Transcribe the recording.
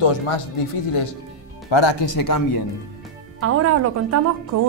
Más difíciles para que se cambien. Ahora os lo contamos con